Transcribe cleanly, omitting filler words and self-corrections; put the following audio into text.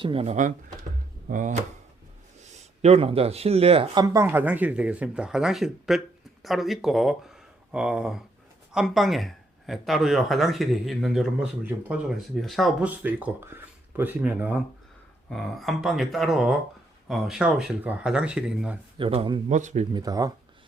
보시면은 여기는 이제 실내 안방 화장실이 되겠습니다. 화장실 따로 있고 안방에 따로 요 화장실이 있는 이런 모습을 지금 볼 수가 있습니다. 샤워 부스도 있고 보시면은 안방에 따로 샤워실과 화장실이 있는 이런 모습입니다.